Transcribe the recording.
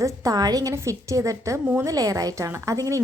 താഴെ ഇങ്ങനെ ഫിറ്റ് ചെയ്തിട്ട് 3 ലെയറായിട്ടാണ് അതിങ്ങനെ.